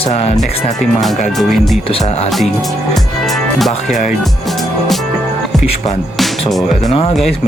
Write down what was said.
Sa next natin mga gagawin dito sa ating backyard fish pond. So ito na nga guys,